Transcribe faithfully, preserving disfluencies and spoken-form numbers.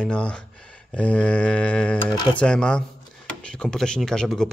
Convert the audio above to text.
Na e, P C M A, czyli komputer silnika, żeby go